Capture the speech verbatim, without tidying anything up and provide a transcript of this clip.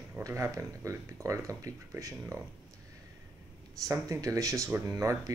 What will happen? Will it be called a complete preparation? No. Something delicious would not be.